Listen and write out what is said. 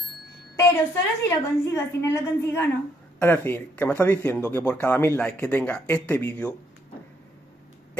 Pero solo si lo consigo, si no lo consigo, no. Es decir, que me estás diciendo que por cada 1000 likes que tenga este vídeo,